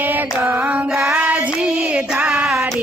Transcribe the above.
ગંગાજી ધારી.